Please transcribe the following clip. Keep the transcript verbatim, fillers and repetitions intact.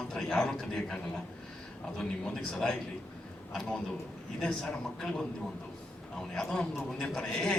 ಮಾತ್ರ ಯಾರೂ ಕದಿಯೋಕ್ಕಾಗಲ್ಲ. ಅದು ನಿಮ್ಮೊಂದಿಗೆ ಸದಾ ಇರಲಿ ಅನ್ನೋ ಒಂದು ಇದೆ ಸರ್. ಮಕ್ಕಳಿಗೊಂದು ಒಂದು ಅವನು ಯಾವುದೋ ಒಂದು ಹೊಂದಿರ್ತಾನೆ. ಏ.